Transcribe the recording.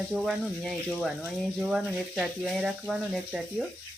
જોવાનું, ન્યાય જોવાનું, અહીંયા જોવાનું ને એક ટાટિયો અહીં રાખવાનો ને એક ટાટિયો.